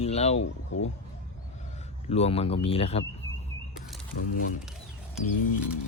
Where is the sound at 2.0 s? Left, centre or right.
Centre.